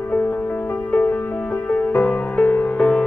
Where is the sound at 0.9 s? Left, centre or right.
Left.